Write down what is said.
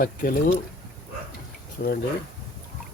కక్కెలు చూడండి.